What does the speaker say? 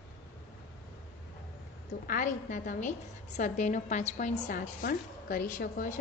તો આ રીતના તમે સ્વાધ્યાયનો 5.7 પણ કરી શકો છો.